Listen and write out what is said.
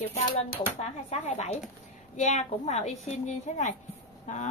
Chiều cao lên cũng khoảng 26 27. Da cũng màu y xinh như thế này. Đó.